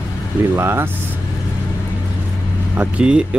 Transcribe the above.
Lilás. Aqui eu